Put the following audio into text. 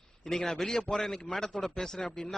இன்னைக்கு நான் வெளியே போறேன், இன்னைக்கு மேடத்தோட பேசுறேன் அப்படின்னா.